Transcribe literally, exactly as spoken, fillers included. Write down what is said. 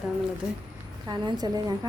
എന്നുള്ളത്. കാരണം വെച്ചാൽ ഞാൻ.